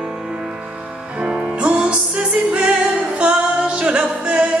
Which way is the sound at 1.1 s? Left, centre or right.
Centre.